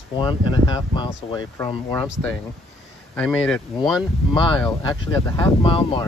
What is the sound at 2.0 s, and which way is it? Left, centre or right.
Speech, centre.